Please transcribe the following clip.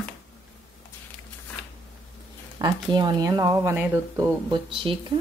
Aqui é uma linha nova, né, Doutor Botica.